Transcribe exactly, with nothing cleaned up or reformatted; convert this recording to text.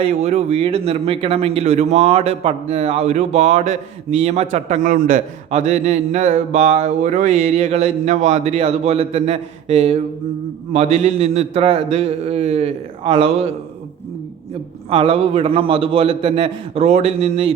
ഒരു വീട് നിർമ്മിക്കണമെങ്കിൽ ഒരുപാട് ഒരുപാട് നിയമചട്ടങ്ങളുണ്ട്. അതിന് ഇന്ന ഓരോ ഏരിയകൾ ഇന്ന മാതിരി, അതുപോലെ തന്നെ മതിലിൽ നിന്ന് ഇത്ര ഇത് അളവ് അളവ് വിടണം, അതുപോലെ തന്നെ റോഡിൽ നിന്ന്.